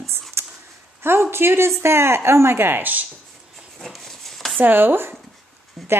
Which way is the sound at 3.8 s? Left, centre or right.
Centre.